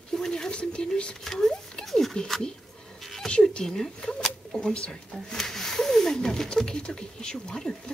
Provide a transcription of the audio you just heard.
You want to have some dinner, sweetheart? Come here, baby. Here's your dinner. Come on. Oh, I'm sorry. Come here, my love. It's okay. It's okay. Here's your water.